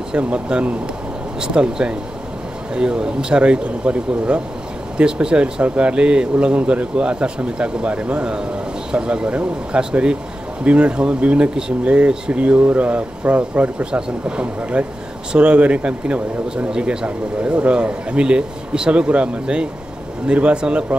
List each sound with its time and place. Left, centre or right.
0.2 s speech: right
16.7 s speech: right